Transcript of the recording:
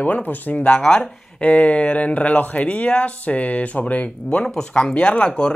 Bueno, pues indagar en relojerías sobre, bueno, pues cambiar la correa.